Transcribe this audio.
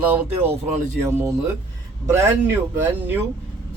രണ്ടാമത്തെ ഓഫറാണ് ചെയ്യാൻ പോകുന്നത്. Brand new.